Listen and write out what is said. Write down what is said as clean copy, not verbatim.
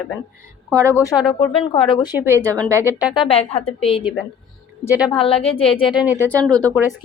ঘরে বসে অর্ডার করবেন, ঘরে বসে পেয়ে যাবেন। ব্যাগের টাকা ব্যাগ হাতে পেয়ে দিবেন। যেটা ভাল লাগে, যে যেটা নিতে চান দ্রুত করে।